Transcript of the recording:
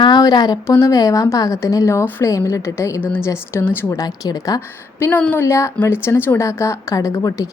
ആ ഒരു അരപ്പൊന്ന് വേവാൻ പാകത്തിന് ലോ ഫ്ലെയിമിലിട്ടിട്ട് ഇതൊന്ന് ജസ്റ്റ് ഒന്ന് ചൂടാക്കിയെടുക്കുക. പിന്നെ ഒന്നുമില്ല, വെളിച്ചെണ്ണ ചൂടാക്കുക, കടുക് പൊട്ടിക്കുക.